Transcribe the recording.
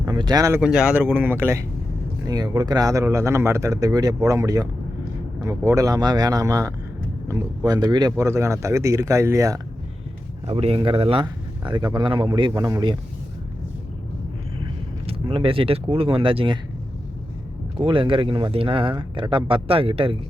நம்ம சேனலுக்கு கொஞ்சம் ஆதரவு கொடுங்க மக்களே. நீங்கள் கொடுக்குற ஆதரவில் தான் நம்ம அடுத்தடுத்த வீடியோ போட முடியும். நம்ம போடலாமா வேணாமா, நம்ம இப்போ இந்த வீடியோ போடுறதுக்கான தகுதி இருக்கா இல்லையா அப்படிங்கிறதெல்லாம் அதுக்கப்புறம் தான் நம்ம முடிவு பண்ண முடியும். நம்மளும் பேசிக்கிட்டே ஸ்கூலுக்கு வந்தாச்சுங்க. ஸ்கூல் எங்கே இருக்குன்னு பார்த்தீங்கன்னா கரெக்டாக பத்தா கிட்டே இருக்குது.